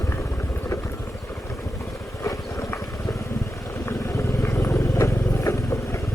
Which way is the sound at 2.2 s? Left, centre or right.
Left.